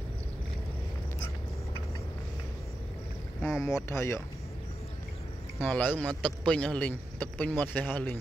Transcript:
មកមាត់ហើយឥឡូវមកទឹកពេញអស់លីងទឹកពេញមាត់សេះអស់លីង។